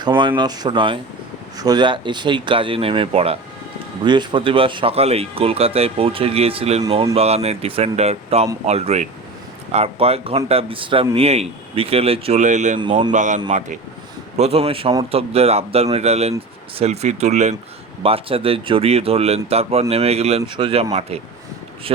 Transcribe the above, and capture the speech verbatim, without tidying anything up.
সময় নষ্ট নয়, সোজা এসেই কাজে নেমে পড়া। বৃহস্পতিবার সকালেই কলকাতায় পৌঁছে গিয়েছিলেন মোহনবাগানের ডিফেন্ডার টম অলড্রেড। আর কয়েক ঘন্টা বিশ্রাম নিয়েই বিকেলে চলে এলেন মোহনবাগান মাঠে। প্রথমে সমর্থকদের আবদার মেটালেন, সেলফি তুললেন, বাচ্চাদের জড়িয়ে ধরলেন, তারপর নেমে গেলেন সোজা মাঠে।